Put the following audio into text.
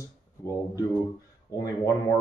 We'll do only one more.